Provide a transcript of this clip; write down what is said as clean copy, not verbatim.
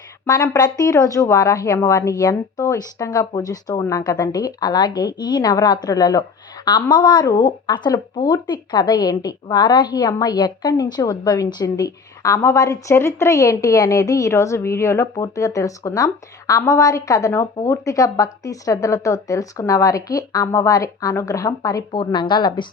మనం ప్రతిరోజు వారాహి అమ్మవారిని ఎంతో ఇష్టంగా పూజిస్తూ ఉన్నాం కదండి. అలాగే ఈ నవరాత్రులలో అమ్మవారు అసలు పూర్తి కథ ఏంటి, వారాహి అమ్మ ఎక్కడి నుంచి ఉద్భవించింది, అమ్మవారి చరిత్ర ఏంటి అనేది ఈరోజు వీడియోలో పూర్తిగా తెలుసుకుందాం. అమ్మవారి కథను పూర్తిగా భక్తి శ్రద్ధలతో తెలుసుకున్న వారికి అమ్మవారి అనుగ్రహం పరిపూర్ణంగా లభిస్తుంది.